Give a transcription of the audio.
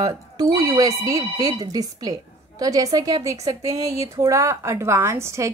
2 USB with display. तो जैसा कि आप देख सकते हैं ये थोड़ा एडवांस्ड है।